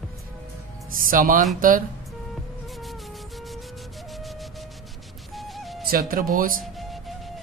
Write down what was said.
समांतर चतुर्भुज।